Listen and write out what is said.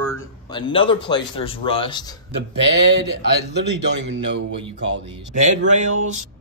Another place there's rust. The bed, I literally don't even know what you call these. Bed rails.